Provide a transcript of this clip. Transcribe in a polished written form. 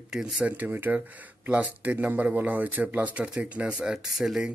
15 centimeter। Plus 3 নম্বরে বলা হয়েছে plaster thickness at ceiling.